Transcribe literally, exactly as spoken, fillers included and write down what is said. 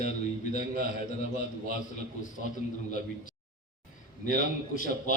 ఈ విధంగా హైదరాబాద్ వాసులకు స్వాతంత్రం లభించింది. నిరంకుశ.